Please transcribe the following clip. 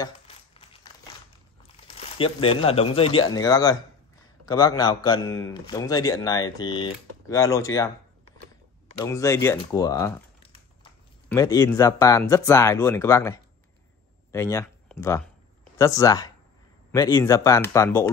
Tiếp đến là đống dây điện này các bác ơi. Các bác nào cần đống dây điện này thì cứ alo cho em. Đống dây điện của Made in Japan rất dài luôn này các bác này. Đây nhá. Vâng, rất dài. Made in Japan toàn bộ.